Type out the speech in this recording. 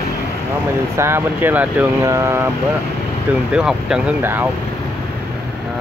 Đó, mình nhìn xa bên kia là trường tiểu học Trần Hưng Đạo.